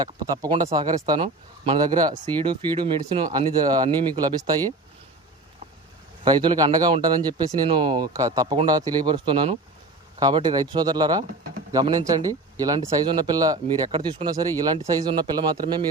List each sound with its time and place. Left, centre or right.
0.0 s speech: centre
6.2 s speech: centre